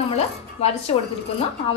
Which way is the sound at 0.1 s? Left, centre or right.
Centre.